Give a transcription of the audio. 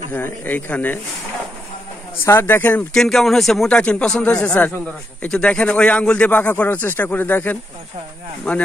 হ্যাঁ, এইখানে স্যার দেখেন টিন কেমন হয়েছে, মোটা টিন পছন্দ হয়েছে স্যার? একটু দেখেন, ওই আঙ্গুল দিয়ে বাঁকা করার চেষ্টা করে দেখেন, মানে।